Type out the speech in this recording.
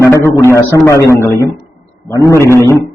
நடக்கக்கூடிய அசம்பாவிதங்களையும் வன்முறைகளையும்.